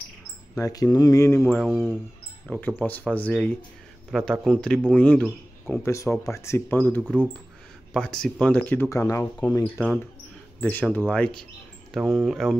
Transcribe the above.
né? Que no mínimo é o que eu posso fazer aí para estar contribuindo com o pessoal participando do grupo, participando aqui do canal, comentando, deixando like. Então é o